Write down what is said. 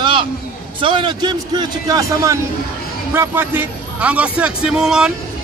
Law. So when a Jim Screech cross a man property and go sex him woman,